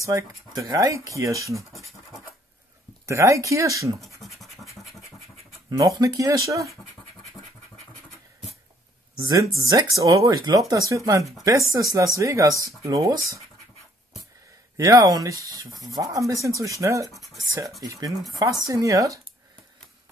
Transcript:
Zwei, drei Kirschen. Drei Kirschen. Noch eine Kirsche. Sind 6 Euro. Ich glaube, das wird mein bestes Las Vegas los. Ja, und ich war ein bisschen zu schnell. Ich bin fasziniert.